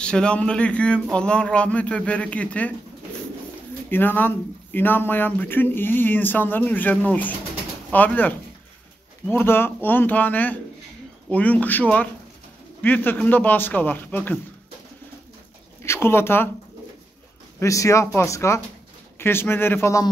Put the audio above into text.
Selamünaleyküm. Allah'ın rahmet ve bereketi inanan, inanmayan bütün iyi insanların üzerine olsun. Abiler, burada 10 tane oyun kuşu var. Bir takımda baska var. Bakın. Çikolata ve siyah baska. Kesmeleri falan.